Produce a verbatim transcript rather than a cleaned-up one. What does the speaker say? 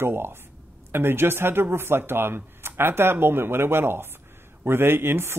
Go off. And they just had to reflect on, at that moment when it went off, were they in